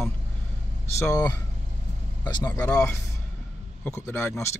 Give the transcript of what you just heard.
So let's knock that off, hook up the diagnostic.